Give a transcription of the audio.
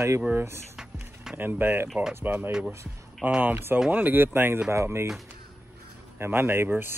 Neighbors and bad parts about neighbors. So one of the good things about me and my neighbors.